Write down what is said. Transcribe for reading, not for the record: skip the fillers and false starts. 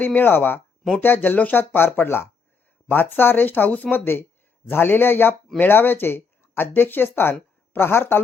मेळावा मोठ्या जल्लोषात पार पडला. भातसा रेस्ट हाऊसमध्ये झालेल्या या मेळाव्याचे अध्यक्षस्थान प्रहार तालुका.